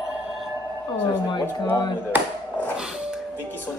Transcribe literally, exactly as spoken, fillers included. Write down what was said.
Seriously, Oh my what's wrong god. with her? Vicky Soni.